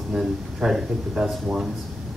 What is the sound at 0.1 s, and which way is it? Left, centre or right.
Speech, centre.